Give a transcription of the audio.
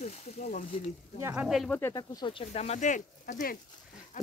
Пополам делить. Я, Адель, вот это кусочек дам. Адель, Адель.